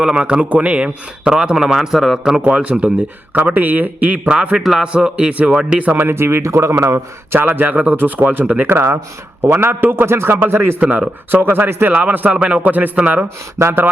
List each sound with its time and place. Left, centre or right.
0.0 s a man's voice: right; by 2.1 s centre
2.4 s a man's voice: right
3.3 s a man's voice: right; by 5.3 s centre
5.6 s a man's voice: right
6.0 s a man's voice: right
7.3 s a man's voice: right
10.8 s a man's voice: right
11.9 s a man's voice: right
12.3 s a man's voice: right
13.6 s a man's voice: right